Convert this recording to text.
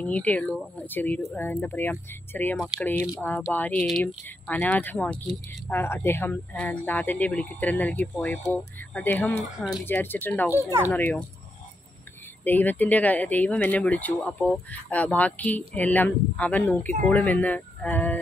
തുടങ്ങിയിട്ടേ ഉള്ളൂ. ചെറിയൊരു എന്താ പറയുക, ചെറിയ മക്കളെയും ഭാര്യയെയും അനാഥമാക്കി അദ്ദേഹം നാഥന്റെ വിളിക്കുത്തരം നൽകി പോയപ്പോൾ അദ്ദേഹം വിചാരിച്ചിട്ടുണ്ടാവും എന്താണെന്നറിയോ, ദൈവം എന്നെ വിളിച്ചു, അപ്പോൾ ബാക്കി എല്ലാം അവൻ നോക്കിക്കോളുമെന്ന്.